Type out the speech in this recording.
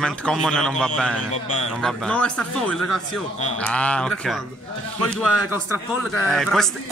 Common non va bene. Non va bene. No, è Star Foil, ragazzi, oh. Mi Ah, ok. raccomando. Poi due Chaos Trap Hole che.